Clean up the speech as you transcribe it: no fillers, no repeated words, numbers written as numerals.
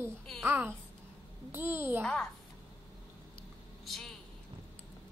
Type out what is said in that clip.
E F G F G.